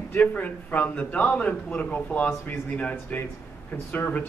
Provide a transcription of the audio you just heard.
Different from the dominant political philosophies in the United States, conservatism.